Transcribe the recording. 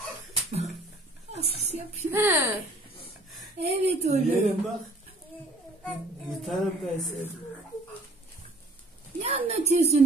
Nasıl yapıyor? He. Evet oğlum. Yerim bak. Yutarım ben seni. Ne anlatıyorsun?